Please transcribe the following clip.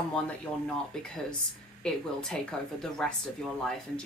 Someone that you're not, because it will take over the rest of your life and